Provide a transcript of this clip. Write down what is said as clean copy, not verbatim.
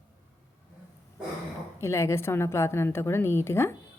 ఇలా ఎగస్ట్రా ఉన్న క్లాత్ అంతా కూడా నీట్గా.